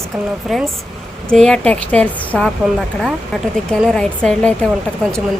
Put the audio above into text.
తీసుకున్నాం ఫ్రెండ్స్. జయ textiles shop ఉంది అక్కడ. ఆటో దిగ్గానే రైట్ సైడ్లో అయితే ఉంటుంది కొంచెం ముందు.